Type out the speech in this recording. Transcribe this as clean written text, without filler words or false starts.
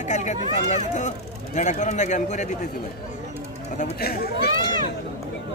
কালকের দিন সামনে আছে তো, যেটা করেন নাকি আমি করে দিতেছি ভাই, কথা বুঝছেন?